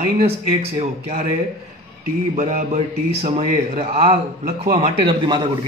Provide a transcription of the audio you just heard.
Minus x એવો. ક્યારે? T બરાબર ટી સમયે. અરે, આ લખવા માટે જ બધી માથાકૂટ.